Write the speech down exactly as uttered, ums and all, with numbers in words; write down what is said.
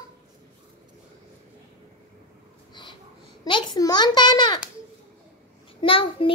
Next Montana. Now.